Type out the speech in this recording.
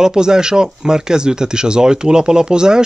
Alapozása, már kezdődhet is az ajtólap alapozás.